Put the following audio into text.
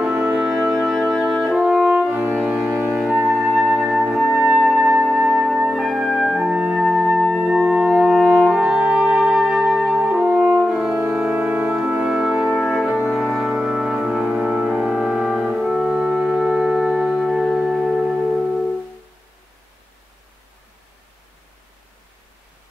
(no speech)